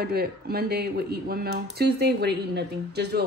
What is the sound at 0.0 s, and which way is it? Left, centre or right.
Speech, right.